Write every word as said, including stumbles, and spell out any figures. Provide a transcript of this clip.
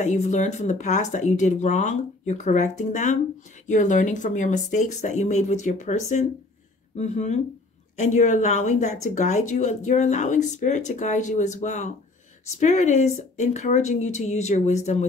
That you've learned from the past that you did wrong. You're correcting them. You're learning from your mistakes that you made with your person. Mm-hmm. And you're allowing that to guide you. You're allowing spirit to guide you as well. Spirit is encouraging you to use your wisdom with.